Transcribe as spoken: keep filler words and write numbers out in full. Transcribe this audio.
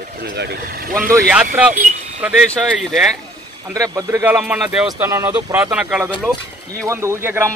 ಒಂದು ಯಾತ್ರಾ ಪ್ರದೇಶ ಇದೆ. ಅಂದ್ರೆ ಭದ್ರಕಾಳಮ್ಮನ ದೇವಸ್ಥಾನ ಅನ್ನೋದು ಪುರಾತನ ಕಾಲದಲ್ಲೂ ಈ ಒಂದು ಹೂಗೆ ಗ್ರಾಮ.